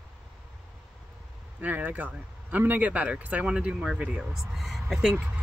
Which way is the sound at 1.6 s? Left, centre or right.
Right.